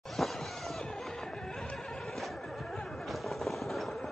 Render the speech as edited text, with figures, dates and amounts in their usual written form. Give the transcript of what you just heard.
(no speech)